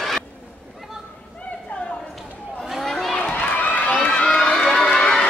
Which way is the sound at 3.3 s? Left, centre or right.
Left.